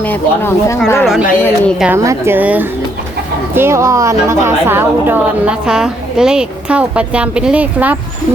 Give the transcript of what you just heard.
แม่พี่น้องทั้งบ้าน มื้อนี้ก็มาเจอ เจ๊ออนนะคะ สาวอุดรนะคะ เลขเข้าประจำเป็นเลขลับ